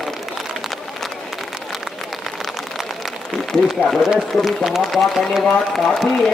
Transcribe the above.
Krishna brothers को भी बहुत बहुत धन्यवाद। साथ ही।